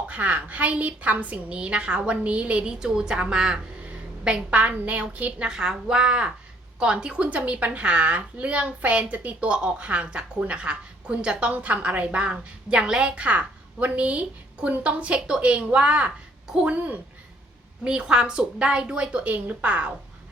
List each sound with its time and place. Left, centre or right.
0.1 s a woman's voice: centre